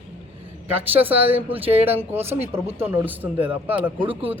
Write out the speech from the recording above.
కక్ష సాధింపులు చేయడం కోసం ఈ ప్రభుత్వం నడుస్తుందే తప్ప అలా కొడుకు.